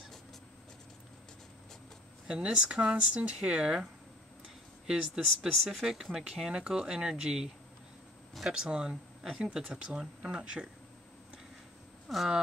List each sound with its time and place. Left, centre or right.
2.2 s speech: centre
4.8 s speech: centre
5.5 s speech: centre
8.5 s speech: centre
12.1 s speech: centre